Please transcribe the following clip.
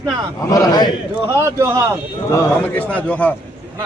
Amar high. Johar Johar. Ramakrishna Johar.